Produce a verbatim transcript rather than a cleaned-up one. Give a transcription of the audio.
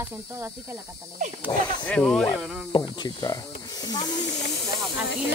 Hacen todo así que la Catalina. Es odio, ¿no? Oh, chica. Aquí.